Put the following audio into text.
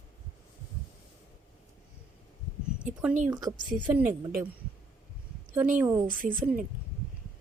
ไอพวกนี้อยู่กับซีซั่น1เหมือนเดิม พวกนี้อยู่ซีซั่น1